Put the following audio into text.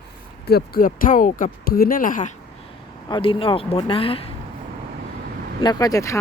เกือบเกือบเท่ากับพื้นนั่นแหละค่ะ เอาดินออกหมดนะคะ แล้วก็จะท